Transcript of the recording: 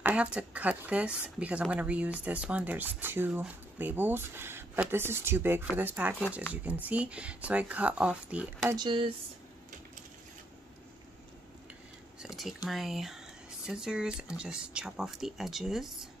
I have to cut this because I'm going to reuse this one. There's two labels, but this is too big for this package, as you can see. So I cut off the edges. So I take my scissors and just chop off the edges.